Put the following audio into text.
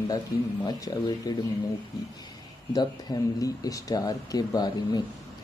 की much awaited movie the family star के बारे में।